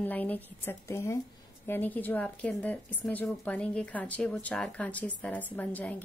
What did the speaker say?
लाइनें खींच सकते हैं, यानी कि जो आपके अंदर इसमें जो बनेंगे खांचे वो 4 खांचे इस तरह से बन जाएंगे।